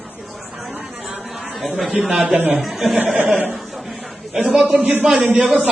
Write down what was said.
แต่ทำไมคิดนานจังอะ ไอ้เฉพาะต้นคริสต์มาสอย่างเดียวก็